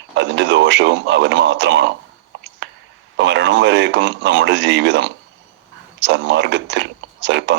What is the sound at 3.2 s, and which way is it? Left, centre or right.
Speech, right.